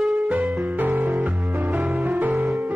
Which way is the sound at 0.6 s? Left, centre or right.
Right.